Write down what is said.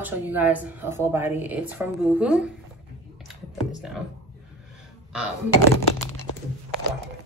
I'll show you guys a full body. It's from Boohoo. Put this down.